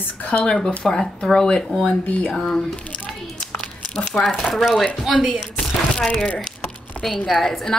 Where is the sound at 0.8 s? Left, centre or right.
Centre.